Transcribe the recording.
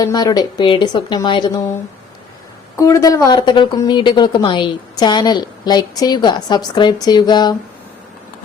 പേടി സ്വപ്നമായിരുന്നു. കൂടുതൽ വാർത്തകൾക്കും വീഡിയോകൾക്കുമായി ചാനൽ ലൈക്ക് ചെയ്യുക, സബ്സ്ക്രൈബ് ചെയ്യുക.